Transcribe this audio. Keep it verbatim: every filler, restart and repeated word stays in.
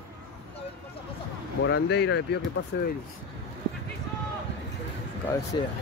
Morandeira le pidió que pase Vélez. Cabecea.